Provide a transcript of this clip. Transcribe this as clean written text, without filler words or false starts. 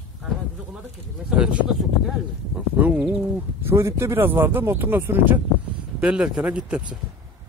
Araba bizi okumadık ki. Mesela Evet. evet. Da söktü değil mi? Oo, şu dipte biraz vardı. Motorla sürünce bellerken gitti hepsi.